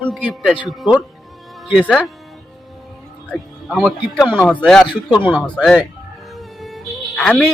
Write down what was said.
কোন কিপটা সুদখোর কি আছে? আমার কিপটা মনে হচ্ছে আর সুদখোর মনে হচ্ছে। আমি।